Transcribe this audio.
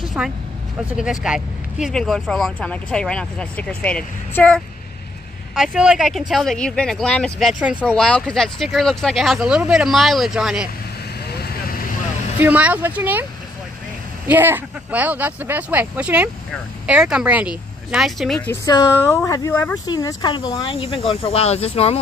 Is fine. Let's look at this guy. He's been going for a long time. I can tell you right now because that sticker's faded. Sir, I feel like I can tell that you've been a Glamis veteran for a while because that sticker looks like it has a little bit of mileage on it. Oh, it's got a few miles. Few miles? What's your name? Just like me. Yeah. Well, that's the best way. What's your name? Eric. Eric, I'm Brandy. Nice to meet you. So, have you ever seen this kind of a line? You've been going for a while. Is this normal?